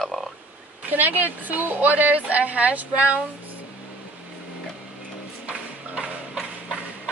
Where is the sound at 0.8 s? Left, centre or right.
Right.